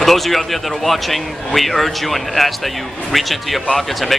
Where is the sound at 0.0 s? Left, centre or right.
Centre.